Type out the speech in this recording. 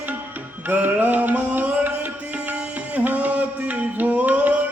गळा माळती हाती झोळी.